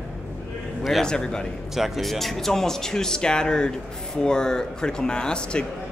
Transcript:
Where is everybody? Exactly. It's almost too scattered for critical mass to.